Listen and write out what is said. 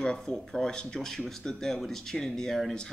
Fought Price, and Joshua stood there with his chin in the air and his